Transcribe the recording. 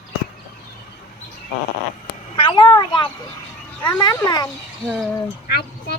কালো দাদি মামা। হ্যাঁ। আচ্ছা।